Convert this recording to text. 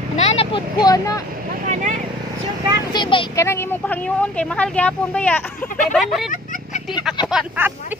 Naa na pud ko ana. Baka na. Sure ka. Kasi ba kanang imong pahangyoon kay mahal gyapon ba ya? 500. Di ako ana.